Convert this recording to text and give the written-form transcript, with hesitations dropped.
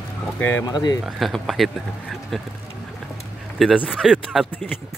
Oke, makasih. Pahit. Tidak sepahit hati kita.